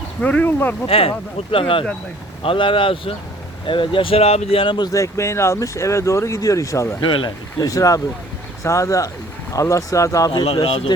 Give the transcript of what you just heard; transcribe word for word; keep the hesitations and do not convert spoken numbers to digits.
Görüyorlar mutlaka. Evet, mutlaka. Köylerden. Allah razı olsun. Evet, Yaşar abi de yanımızda ekmeğini almış, eve doğru gidiyor inşallah. Öyle. Yaşar abi, sana da Allah sıhhat afiyet versin. Allah razı olsun.